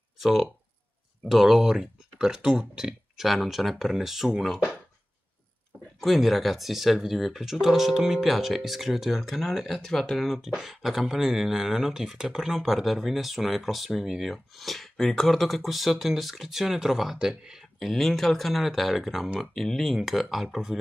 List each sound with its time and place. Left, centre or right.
0.2 s speech: centre
3.2 s speech: centre
5.9 s speech: centre
10.2 s speech: centre